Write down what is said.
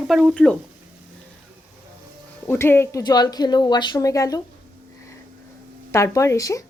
একবার উঠলো, উঠে একটু জল খেলো, ওয়াশরুমে গেল, তারপর এসে।